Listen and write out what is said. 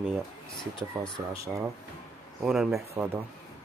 6.10. هنا المحفظة.